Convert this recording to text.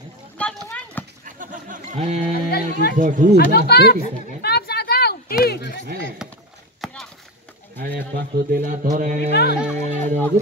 And for 2, last 30 seconds. Paps, agaw! And pass to De La Torre. No good.